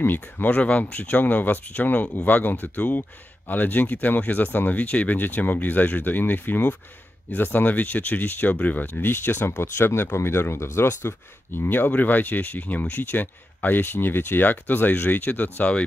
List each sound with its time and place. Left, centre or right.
0.0 s speech: left